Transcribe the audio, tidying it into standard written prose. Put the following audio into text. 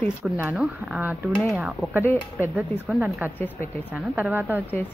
తీసుకున్నాను. టూనే ఒకటే పెద్ద తీసుకొని దాన్ని కట్ చేసి పెట్టేశాను. తర్వాత వచ్చేసి.